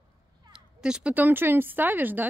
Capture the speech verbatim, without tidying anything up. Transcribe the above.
Ты ж потом что-нибудь ставишь, да?